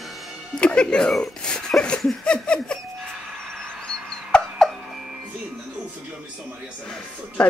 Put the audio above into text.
Yo. Vinn en oförglömlig sommarresa värd 40.